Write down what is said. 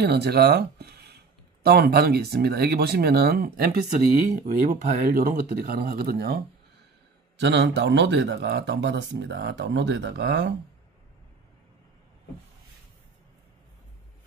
는 제가 다운 받은 게 있습니다. 여기 보시면은 mp3, WAV 파일 이런 것들이 가능하거든요. 저는 다운로드에다가 다운받았습니다. 다운로드에다가.